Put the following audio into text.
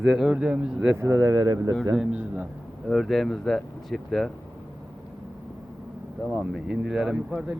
Ördeğimizi de. Resile de verebilirsin. Ördeğimizi de. Ördeğimiz de çıktı. Tamam mı? Hindilerim Yukarıda.